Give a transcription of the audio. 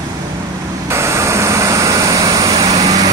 (no speech)